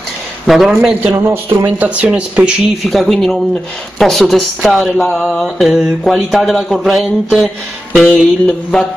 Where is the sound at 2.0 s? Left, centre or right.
Centre.